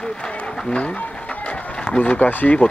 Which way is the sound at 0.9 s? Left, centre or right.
Left.